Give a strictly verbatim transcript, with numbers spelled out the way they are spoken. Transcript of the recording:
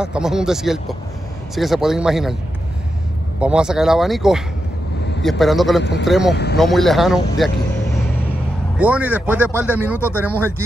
Estamos en un desierto, así que se pueden imaginar. Vamos a sacar el abanico y esperando que lo encontremos no muy lejano de aquí. Bueno, y después de un par de minutos tenemos el Jeep.